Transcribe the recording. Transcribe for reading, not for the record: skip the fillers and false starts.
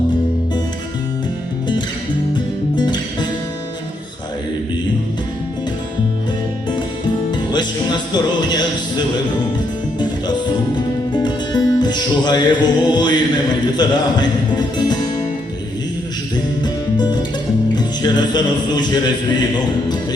Хай б'ють, лишив на скронях сивину та сум, шугає буйними вітрами. Ти віриш, жди, через росу, через війну.